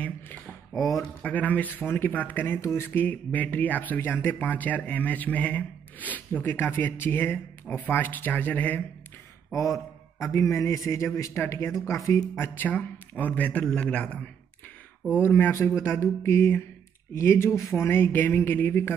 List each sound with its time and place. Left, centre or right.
1.2 s speech: left
10.3 s speech: left
12.5 s a man's voice: left
15.1 s a sound: left
17.7 s speech: left